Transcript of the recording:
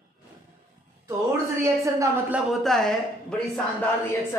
तो वुर्ट्ज़ रिएक्शन का मतलब होता है, बड़ी शानदार रिएक्शन।